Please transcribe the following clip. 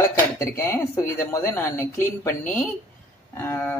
வாழைக்காய் எடுத்திருக்கேன். ஸோ இதை நான் க்ளீன் பண்ணி.